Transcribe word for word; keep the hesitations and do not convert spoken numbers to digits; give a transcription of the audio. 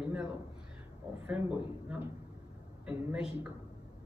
O femboy, ¿no? En México.